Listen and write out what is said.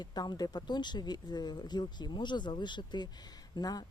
Там, де потоньше гілки, можу залишити на